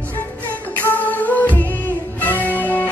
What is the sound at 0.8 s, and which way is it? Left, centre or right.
Music, left.